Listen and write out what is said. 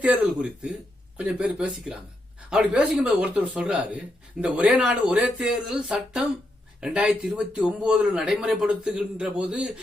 தேர்தல் குறித்து கொஞ்சம் பேர் பேசிக்கிறாங்க. அப்படி பேசிக்கும்போது ஒருத்தர் சொல்றாரு, இந்த ஒரே நாடு ஒரே தேர்தல் சட்டம் 2029 நடைமுறைப்படுத்துகின்ற போது